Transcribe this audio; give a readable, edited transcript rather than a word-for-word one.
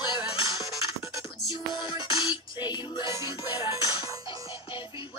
Put you on repeat, play you everywhere I go. Everywhere.